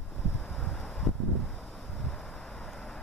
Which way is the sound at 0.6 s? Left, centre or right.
Centre.